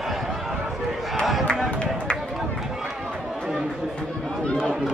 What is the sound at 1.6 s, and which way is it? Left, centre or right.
Run, centre.